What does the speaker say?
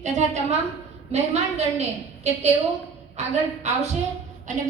તથા તમામ મહેમાનગણને કે તેઓ આગળ આવશે અને.